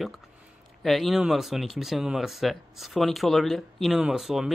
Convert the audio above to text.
Yok. İğne numarası 12, misina numarası 0.12 olabilir. İğne numarası 11.